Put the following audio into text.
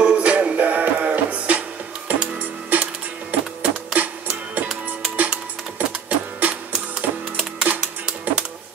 And dimes.